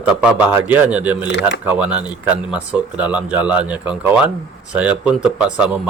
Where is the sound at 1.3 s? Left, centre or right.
Left.